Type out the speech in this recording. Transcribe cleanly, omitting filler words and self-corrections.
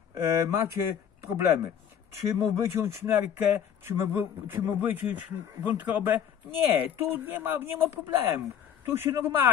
Macie problemy. Czy mu wyciąć nerkę, czy mu wyciąć wątrobę? Nie, tu nie ma problemu. Tu się normalnie.